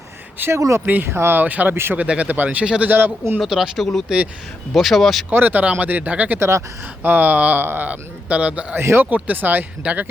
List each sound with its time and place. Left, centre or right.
0.4 s speech: right
1.0 s speech: right
1.4 s speech: right
1.7 s speech: right
2.0 s speech: right
2.6 s speech: centre
2.9 s speech: right
3.4 s speech: centre
4.7 s speech: centre
5.3 s speech: right
7.6 s speech: right
7.9 s speech: right
8.8 s speech: right
9.0 s speech: right